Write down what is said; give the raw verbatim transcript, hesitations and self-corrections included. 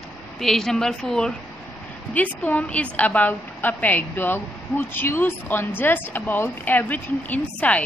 Page number four. This poem is about a pet dog who chews on just about everything in sight.